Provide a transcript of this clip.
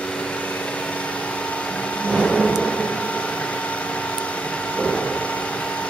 (no speech)